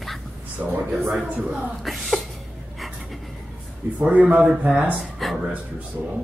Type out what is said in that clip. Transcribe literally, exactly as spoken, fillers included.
So I'll get right to it. Before your mother passed, God rest her soul,